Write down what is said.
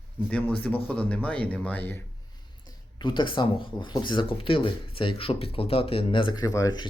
Диму з димоходу немає, немає. Тут так само хлопці закоптили, це якщо підкладати, не закриваючи.